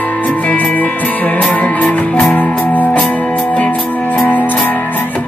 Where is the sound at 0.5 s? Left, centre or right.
Left.